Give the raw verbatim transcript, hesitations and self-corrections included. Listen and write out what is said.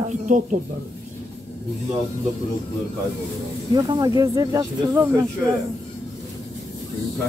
Tot totları. Buzun altında pırıltıları kaybolur abi. Yok ama gözleri biraz pırıl İçine su kaçıyor ya. olması lazım. Suyu.